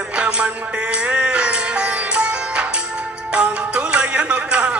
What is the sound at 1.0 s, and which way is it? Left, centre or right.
Music, right.